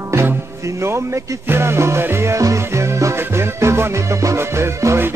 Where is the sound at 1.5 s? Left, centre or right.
Right.